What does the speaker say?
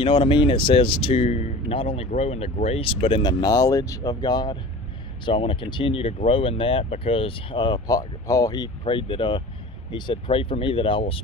You know what I mean? It says to not only grow in the grace, but in the knowledge of God. So I want to continue to grow in that because Paul, he prayed that, he said, pray for me that I will